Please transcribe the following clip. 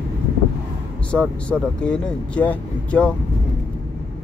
Sot sot a kēn ntīē ncάα̌.